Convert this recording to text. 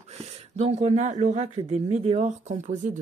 Donc on a l'oracle des Médéores composé de